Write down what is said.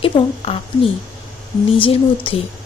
এবং আপনি নিজের মধ্যে।